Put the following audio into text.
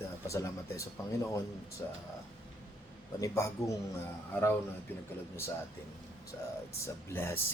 Pasalamat tayo sa Panginoon sa panibagong araw na pinagkaloob niya sa atin. It's a blessing.